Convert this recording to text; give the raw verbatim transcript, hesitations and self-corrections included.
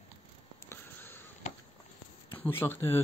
Mutlaq dəyər.